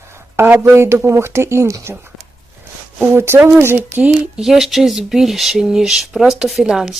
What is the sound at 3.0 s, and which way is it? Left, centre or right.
Speech, right.